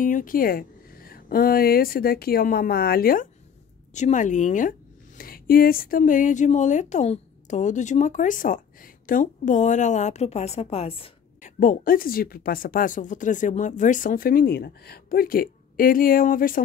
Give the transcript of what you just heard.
Que é. Esse daqui é uma malha de malhinha e esse também é de moletom, todo de uma cor só. Então, bora lá pro passo a passo. Bom, antes de ir pro passo a passo, eu vou trazer uma versão feminina, porque ele é uma versão